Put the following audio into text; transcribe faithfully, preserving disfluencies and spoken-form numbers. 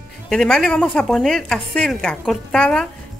Y además le vamos a poner acelga cortada.